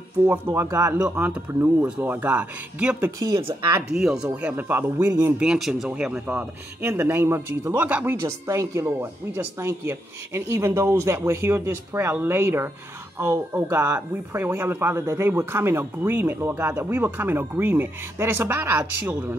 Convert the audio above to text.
Forth, Lord God, little entrepreneurs, Lord God. Give the kids ideas, oh Heavenly Father, witty inventions, oh Heavenly Father, in the name of Jesus. Lord God, we just thank you, Lord. We just thank you. And even those that will hear this prayer later, oh God, we pray, oh Heavenly Father, that they would come in agreement, Lord God, that we will come in agreement, that it's about our children.